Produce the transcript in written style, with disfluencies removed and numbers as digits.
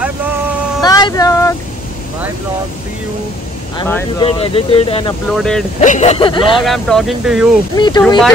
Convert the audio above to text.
Bye vlog. Bye vlog. Bye vlog. See you. I hope you get edited and uploaded. Vlog, I'm talking to you. Me too.